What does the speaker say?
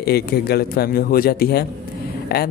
एक गलतफहमी हो जाती है। एंड।